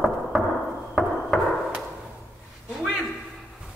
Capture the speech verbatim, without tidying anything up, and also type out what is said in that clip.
Who is it?